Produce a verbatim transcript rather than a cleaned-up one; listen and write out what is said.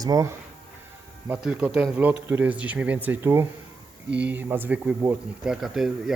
Ma tylko ten wlot, który jest gdzieś mniej więcej tu i ma zwykły błotnik, tak? A te, jak